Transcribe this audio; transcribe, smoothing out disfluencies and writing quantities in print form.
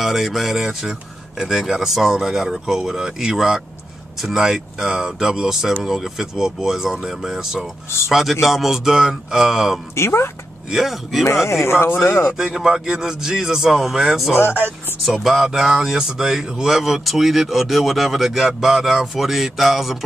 God Ain't Mad at You. And then got a song I got to record with E-Rock tonight. 007 gonna get Fifth Ward Boys on there, man. So project almost done. E-Rock? Yeah, E-Rock said he thinking about getting his Jesus on, man. So Bow Down yesterday. Whoever tweeted or did whatever that got Bow Down 48,000.